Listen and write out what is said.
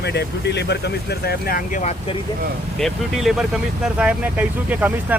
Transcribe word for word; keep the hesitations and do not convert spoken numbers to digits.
અમે deputy labour commissioner સાહેબને આ અંગે વાત કરી છે. Deputy labour commissioner સાહેબને કહીશું કે કમિશનર.